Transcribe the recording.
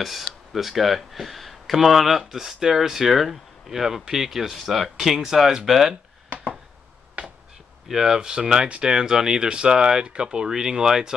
This guy. Come on up the stairs here. You have a peek. It's a king size bed. You have some nightstands on either side, a couple reading lights.